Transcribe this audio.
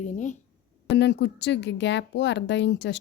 ಒಂದೊಂದು ಕುಚ್ಚಿಗೆ ಗ್ಯಾಪು ಅರ್ಧ ಇಂಚಷ್ಟು.